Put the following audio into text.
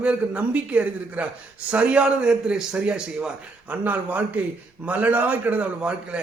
மேற்கு நம்பிக்கை அறிந்திருக்கிறார். சரியான நேரத்திலே சரியாய் செய்வார். அன்னாள் வாழ்க்கை மலடாய் கிடந்த அவள் வாழ்க்கையில.